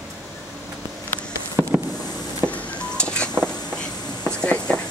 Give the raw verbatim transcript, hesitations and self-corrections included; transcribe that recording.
疲れた。